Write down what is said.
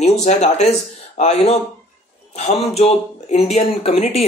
News है that is हम जो इंडियन कम्युनिटी।